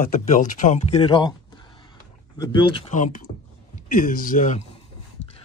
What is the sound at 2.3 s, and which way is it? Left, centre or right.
Speech, centre.